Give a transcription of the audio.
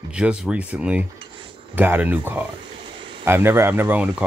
just recently got a new car. I've never owned a car.